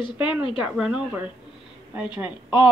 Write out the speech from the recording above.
His family got run over by a train.